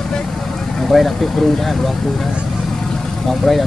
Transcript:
បងប្រៃដាក់ពាក្យគ្រូដែរបងគ្រូដែរបងប្រៃ។